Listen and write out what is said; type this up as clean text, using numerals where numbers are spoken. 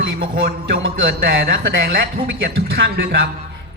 สิริมงคลจงมาเกิดแต่นักแสดงและผู้มีเกียรติทุกท่านด้วยครับ